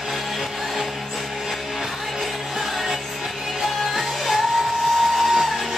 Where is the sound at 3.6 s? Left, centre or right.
Centre.